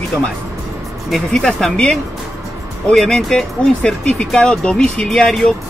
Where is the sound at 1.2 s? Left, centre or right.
Centre.